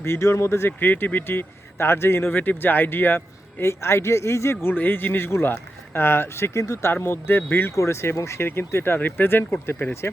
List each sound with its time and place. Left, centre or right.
0.0 s speech: left
0.8 s speech: left
4.7 s speech: left
7.1 s speech: left
7.8 s speech: left
8.4 s speech: left